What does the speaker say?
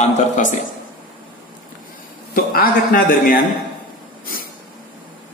રૂપાંતર થશે. તો આ ઘટના દરમિયાન.